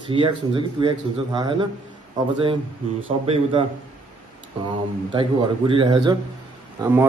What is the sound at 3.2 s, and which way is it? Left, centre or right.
Speech, centre.